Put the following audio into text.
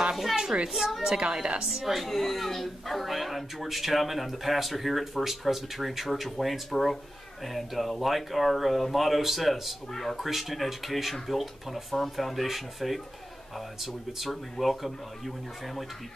Bible truths to guide us. Hi, I'm George Chapman. I'm the pastor here at First Presbyterian Church of Waynesboro. And like our motto says, we are Christian education built upon a firm foundation of faith. And so we would certainly welcome you and your family to be